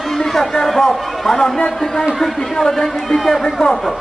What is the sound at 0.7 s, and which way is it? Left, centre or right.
A man's voice, centre.